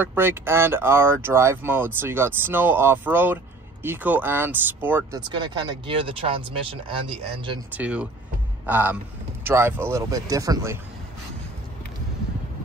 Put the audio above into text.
Brake and our drive mode. So you got snow, off-road, eco, and sport. That's going to kind of gear the transmission and the engine to drive a little bit differently.